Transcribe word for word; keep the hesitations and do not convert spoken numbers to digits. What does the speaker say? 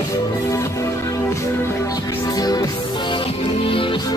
But you're still the same.